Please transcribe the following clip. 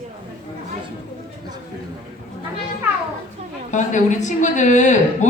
그런데 우리 친구들.